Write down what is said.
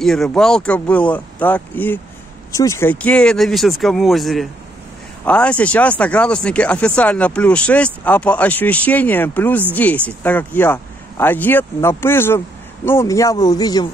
И рыбалка была, так и чуть хоккея на Вишенском озере. А сейчас на градуснике официально плюс 6, а по ощущениям плюс 10, так как я одет, напыжен. Ну, меня мы увидим.